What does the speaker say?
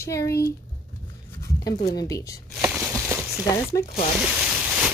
Cherry, and Bloomin' Beach. So that is my club.